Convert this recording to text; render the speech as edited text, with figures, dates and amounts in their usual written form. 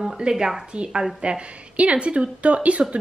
Legati al tè. Innanzitutto i